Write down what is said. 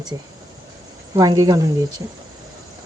वांगी घालून घ्यायची.